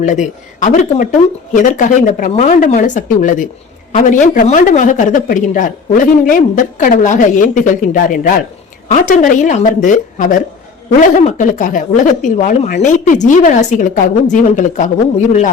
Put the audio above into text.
உள்ளது? அவருக்கு மட்டும் எதற்காக இந்த பிரம்மாண்டமான சக்தி உள்ளது? அவர் ஏன் பிரம்மாண்டமாக கருதப்படுகின்றார்? உலகினிலே முதற்கடவுளாக ஏன் திகழ்கின்றார் என்றால், ஆற்றங்கரையில் அமர்ந்து அவர் உலக மக்களுக்காக, உலகத்தில் வாழும் அனைத்து ஜீவராசிகளுக்காகவும் ஜீவன்களுக்காகவும் உயிருள்ள